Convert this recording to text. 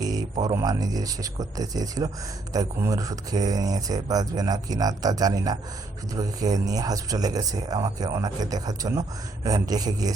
পরমা নিজের শেষ করতে চেয়েছিল, তাই ঘুমের ওষুধ খেয়ে নিয়েছে। বাঁচবে না কি না তা জানি না। সুদীপাকে নিয়ে হসপিটালে গেছে। আমাকে ওনাকে দেখার জন্য এখানে রেখে গিয়েছে।